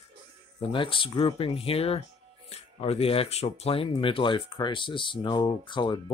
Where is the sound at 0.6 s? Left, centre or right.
Centre.